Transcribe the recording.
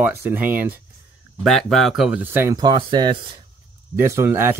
Parts in hand. Back valve cover, the same process. This one actually.